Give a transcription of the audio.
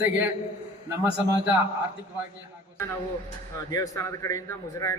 ಜೊತೆಗೆ ನಮ್ಮ ಸಮಾಜ ಆರ್ಥಿಕವಾಗಿ ಹಾಗೂ ನಾವು ದೇವಸ್ಥಾನದ ಕಡೆಯಿಂದ ಮುಜರಾಯಿ.